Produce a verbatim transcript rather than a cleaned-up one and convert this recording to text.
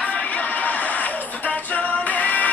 쏟아져.